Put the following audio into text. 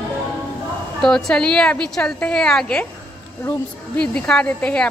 तो चलिए अभी चलते हैं आगे, रूम्स भी दिखा देते हैं।